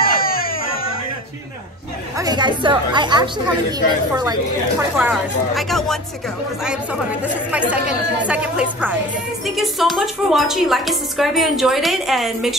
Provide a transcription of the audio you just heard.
Okay guys, so I actually haven't eaten for like 24 hours. I got one to go because I am so hungry. This is my second place prize. Thank you so much for watching. Like and subscribe if you enjoyed it, and make sure